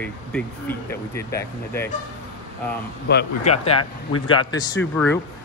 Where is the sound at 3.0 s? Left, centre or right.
Left.